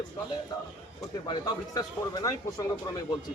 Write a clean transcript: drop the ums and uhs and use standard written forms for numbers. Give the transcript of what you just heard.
তাহলে এটা হতে পারে, তাও বিশ্বাস করবে না, আমি প্রসঙ্গক্রমে বলছি।